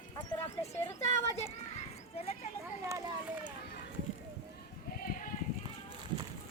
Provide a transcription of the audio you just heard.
हा तर आपल्या शेरूचा आवाज आहे. चला चला चला, आले आले आले.